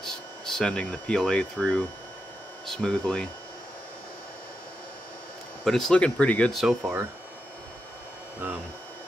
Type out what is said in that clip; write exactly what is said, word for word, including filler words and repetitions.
Sending the P L A through smoothly. But it's looking pretty good so far. Um,